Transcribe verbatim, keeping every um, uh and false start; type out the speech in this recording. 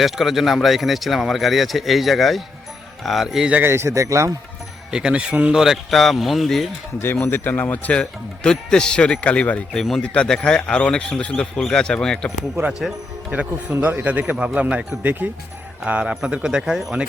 Rest করার জন্য আমরা এখানে এসেছিলাম। আমার গাড়ি আছে এই জায়গায়। আর এই জায়গায় এসে দেখলাম এখানে সুন্দর একটা মন্দির, যে মন্দিরটার নাম হচ্ছে দৈত্যেশ্বরী কালীবাড়ি। তো এই মন্দিরটা দেখায় আরও অনেক সুন্দর সুন্দর ফুল গাছ এবং একটা পুকুর আছে, যেটা খুব সুন্দর। এটা দেখে ভাবলাম না একটু দেখি আর আপনাদেরকে দেখাই। অনেক।